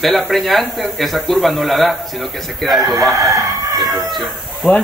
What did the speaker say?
Usted la preña antes, esa curva no la da, sino que se queda algo baja de producción.